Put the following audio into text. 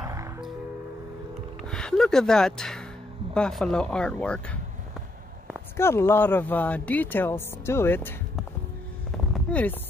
Look at that buffalo artwork. It's got a lot of details to it. It is.